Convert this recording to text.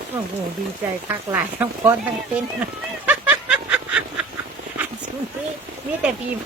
โอ้โห ดีใจคักหลาย ทั้งฟ้อนทั้งเต้น อันซุมนี้มีแต่ผี